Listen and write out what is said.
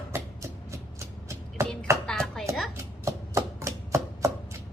กระเด็นเข้าตาข่อยเด้อ